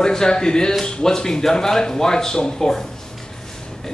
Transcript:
What exactly it is, what's being done about it, and why it's so important.